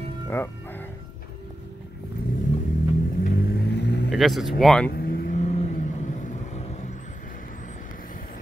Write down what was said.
Oh. I guess it's one.